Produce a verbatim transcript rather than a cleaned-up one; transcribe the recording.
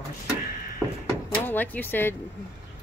Well, like you said,